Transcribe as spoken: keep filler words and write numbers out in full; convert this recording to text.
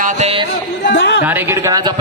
Direct hit करण्याचा.